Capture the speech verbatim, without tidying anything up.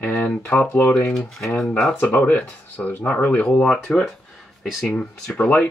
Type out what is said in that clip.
and top loading, and that's about it. So there's not really a whole lot to it. They seem super light.